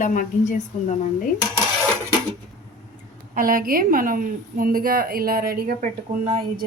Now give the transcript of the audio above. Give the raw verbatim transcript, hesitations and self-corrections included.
ఇలా మగ్గించేసుకుందామండి. అలాగే మనం ముందుగా ఇలా రెడీగా పెట్టుకున్న ఈ.